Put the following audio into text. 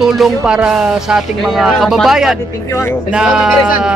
Tulong para sa ating mga kababayan na.